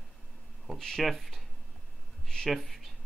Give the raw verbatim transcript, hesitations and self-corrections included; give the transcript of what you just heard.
Hold shift, shift,